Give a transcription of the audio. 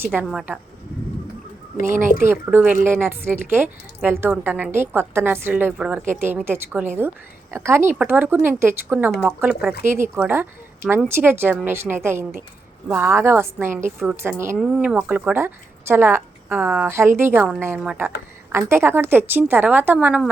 ఇదనమాట. నేనైతే ఎప్పుడూ వెళ్ళే నర్సరీలకే వెళ్తూ ఉంటానండి. కొత్త నర్సరీలో ఇప్పటివరకు అయితే ఏమీ తెచ్చుకోలేదు. కానీ ఇప్పటివరకు నేను తెచ్చుకున్న మొక్కలు ప్రతిదీ కూడా మంచిగా జర్మినేషన్ అయితే అయింది. బాగా వస్తున్నాయండి ఫ్రూట్స్ అన్నీ. అన్ని మొక్కలు కూడా చాలా హెల్తీగా ఉన్నాయన్నమాట. అంతేకాకుండా తెచ్చిన తర్వాత మనం.